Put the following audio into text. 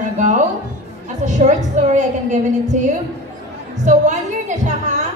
Ago. As a short story, I can give it to you. So 1 year na siya ha.